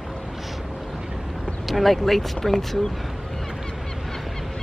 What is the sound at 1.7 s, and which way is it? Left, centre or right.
Speech, centre.